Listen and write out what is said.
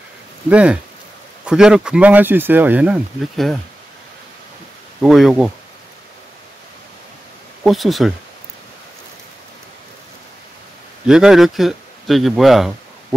근데 구별을 금방 할 수 있어요. 얘는 이렇게 요거 꽃수술, 얘가 이렇게 저기 뭐야.